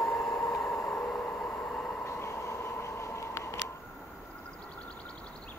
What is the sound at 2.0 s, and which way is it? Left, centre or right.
Train, left.